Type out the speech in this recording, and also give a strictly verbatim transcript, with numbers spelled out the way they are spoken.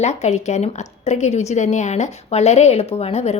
കഴിക്കാനും അത്രയ്ക്ക് രുചി തന്നെയാണ്. വളരെ എളുപ്പമാണ്. വെറും.